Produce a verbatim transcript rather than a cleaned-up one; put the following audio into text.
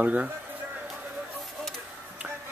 Autograph.